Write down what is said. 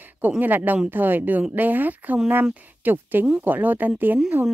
cũng như là đồng thời đường DH05 trục chính của lô Tân Tiến hôm.